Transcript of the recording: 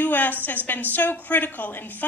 U.S. has been so critical in